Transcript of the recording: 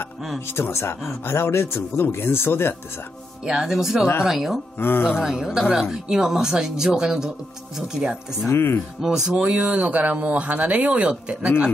人がさ、現れるっつうのもこれも幻想であってさ。いや、でもそれは分からんよ。分からんよ。だから、今まさに浄化の時であってさ、もうそういうのからもう離れようよって。なんか。